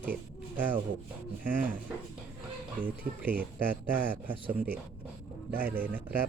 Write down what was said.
79615 หรือที่เพจตาต้าพระสมเด็จ ได้เลยนะครับ